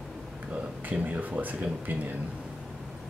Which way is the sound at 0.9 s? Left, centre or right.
Right.